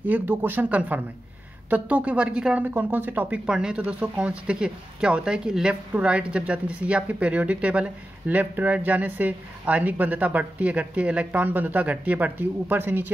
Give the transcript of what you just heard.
एक दो question confirm है। तत्वों के वर्गीकरण में कौन कौन से टॉपिक पढ़ने हैं, तो दोस्तों कौन से, देखिए क्या होता है कि left to right जब जाते हैं, जैसे ये आपकी पीरियोडिक टेबल है, left to right जाने से आयनिक बंधता बढ़ती है घटती है, इलेक्ट्रॉन बंधता घटती है बढ़ती है, ऊपर से नीचे।